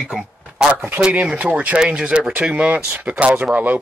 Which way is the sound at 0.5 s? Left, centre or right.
Right.